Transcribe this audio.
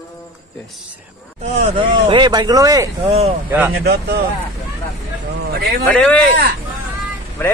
Yes. Tuh, tuh. Wih, balik dulu, wih. Tuh, ya. Nyedot tuh. Mbak Dewi. Mbak.